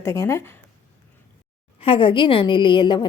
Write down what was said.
ಜೊತೆಗೇನೆ. ಹಾಗಾಗಿ ನಾನಿಲ್ಲಿ ಎಲ್ಲವನ್ನು.